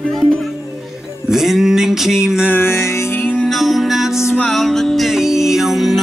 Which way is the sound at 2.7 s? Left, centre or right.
Left.